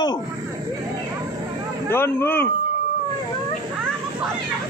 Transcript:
Don't move.